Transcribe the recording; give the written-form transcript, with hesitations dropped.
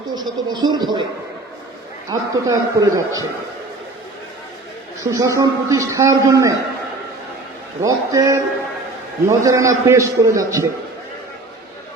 শত বছর ধরে আত্মত্যাগ করে যাচ্ছে, সুশাসন প্রতিষ্ঠার জন্য রক্তের নজরানা পেশ করে যাচ্ছে।